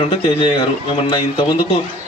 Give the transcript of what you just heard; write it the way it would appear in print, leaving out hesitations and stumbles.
ఉంటే తేజయ్య గారు ఏమన్నా ఇంత ముందుకు.